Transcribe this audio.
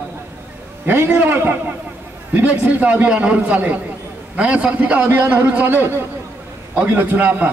यहीँनिरबाट विवेकशीलका अभियानहरू चले, नयाँ शक्तिका अभियानहरू चले अघिल्लो चुनावमा।